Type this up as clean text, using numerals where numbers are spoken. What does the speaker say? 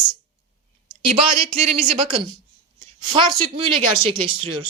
İbadetlerimizi bakın farz hükmüyle gerçekleştiriyoruz.